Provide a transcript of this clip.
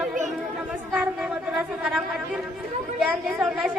नमस्कार, मी मधुरा सखाराम पाटील, विद्यांजली.